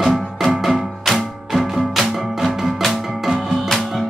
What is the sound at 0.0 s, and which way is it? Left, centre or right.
Music, centre.